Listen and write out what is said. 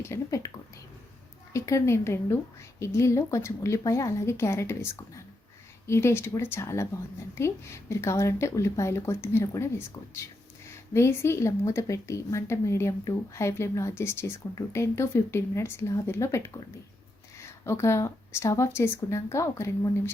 ఇట్లనే పెట్టుకోండి. ఇక్కడ నేను 2 ఇడ్లీల్లో కొంచెం ఉల్లిపాయ అలాగే క్యారెట్ వేసుకున్నాను. ఈ టేస్ట్ కూడా చాలా బాగుందండి. మీరు కావాలంటే ఉల్లిపాయలు, కొత్తిమీర కూడా వేసుకోవచ్చు. వేసి ఇలా మూత పెట్టి మంట medium to high ఫ్లేమ్లో అడ్జస్ట్ చేసుకుంటూ 10 to 15 minutes ఇలా ఆవిరిలో పెట్టుకోండి. ఒక స్టవ్ ఆఫ్ చేసుకున్నాక ఒక 2-3 నిమిషాలు.